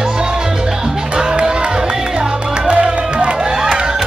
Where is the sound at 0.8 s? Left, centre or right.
Right.